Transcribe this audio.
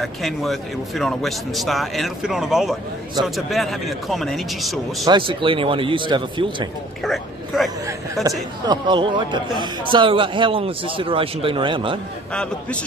Kenworth, it'll fit on a Western Star, and it'll fit on a Volvo. So it's about having a common energy source. Basically anyone who used to have a fuel tank. Correct. That's it. I like it. So how long has this iteration been around, mate? Look, this is